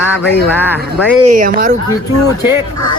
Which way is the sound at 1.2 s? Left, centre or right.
Right.